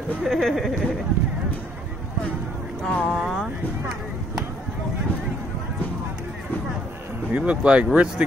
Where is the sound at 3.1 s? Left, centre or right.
Centre.